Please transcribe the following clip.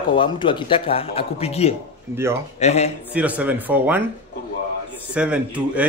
Kwa mtu akitaka akupigie. Ndio. 0741 728.